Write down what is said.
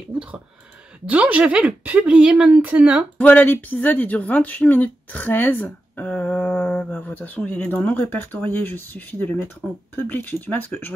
Outre. Donc je vais le publier maintenant. Voilà l'épisode, il dure 28 minutes 13. De toute façon, il est dans non répertorié, je suffit de le mettre en public. J'ai du mal parce que je